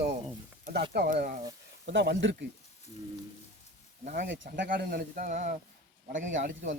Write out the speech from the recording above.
அந்த அக்கா இப்போ தான் வந்திருக்கு. நாங்கள் சண்டைக்காடுன்னு நினச்சி தான் வடக்கு அடிச்சுட்டு வந்து.